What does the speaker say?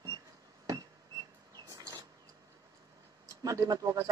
Mati matuwa ka.